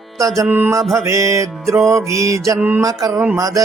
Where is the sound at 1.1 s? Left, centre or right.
Right.